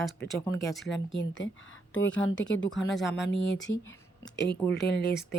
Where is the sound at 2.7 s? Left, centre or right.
Centre.